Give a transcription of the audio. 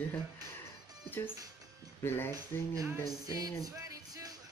Just relaxing and dancing and.